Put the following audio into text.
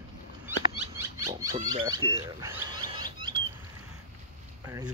We'll put it back in. And he's